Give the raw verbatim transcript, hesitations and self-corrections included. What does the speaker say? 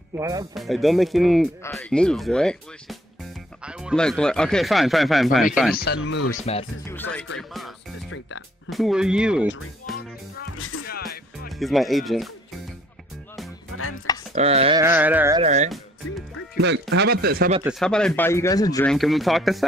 Hey, don't make any moves, all right? Look, look. Okay, fine, fine, fine, fine, fine. Make any sudden moves, madam. Just drink that. Who are you? He's my agent. All right, all right, all right, all right. Look, how about this? How about this? How about I buy you guys a drink and we talk this out?